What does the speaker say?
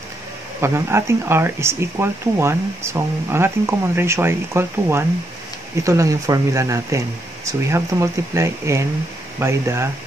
Pag ang ating R is equal to 1, so ang ating common ratio ay equal to 1, ito lang yung formula natin. So we have to multiply n by the